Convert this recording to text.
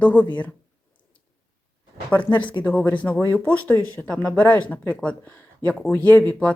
Договір. Партнерський договір з Новою поштою, що там набираєш, наприклад, як у Єві.